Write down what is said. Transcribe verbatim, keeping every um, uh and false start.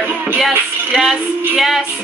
Yes, yes, yes.